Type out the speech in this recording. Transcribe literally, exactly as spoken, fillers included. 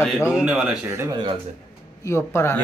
ये ढूंढने वाला शेड है मेरे ख्याल से। ये ऊपर आ रहा है।